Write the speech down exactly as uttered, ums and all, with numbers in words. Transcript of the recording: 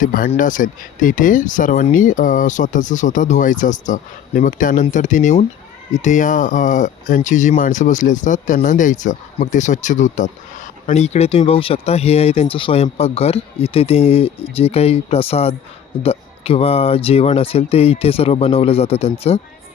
ते भांडं असेल ते इथे सर्वांनी स्वतःचं स्वतः धुवायचं असतं आणि मग त्यानंतर ते नेऊन इथे या यांची जी माणसं बसली असतात त्यांना द्यायचं, मग ते स्वच्छ धुतात. आणि इकडे तुम्ही बघू शकता, हे आहे त्यांचं स्वयंपाकघर. इथे ते जे काही प्रसाद द किंवा जेवण असेल ते इथे सर्व बनवलं जातं त्यांचं.